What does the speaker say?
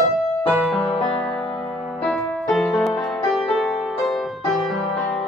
(no speech)